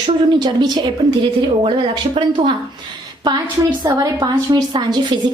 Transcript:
જૂની ચરબી છે એ પણ ધીરે ધીરે ઓગળવા લાગશે. પરંતુ હા, 5 મિનિટ સવારે, 5 મિનિટ સાંજે ફિઝિકલ.